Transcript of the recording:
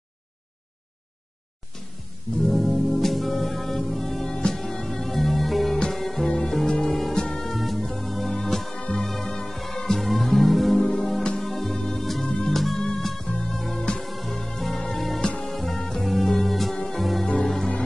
(no speech)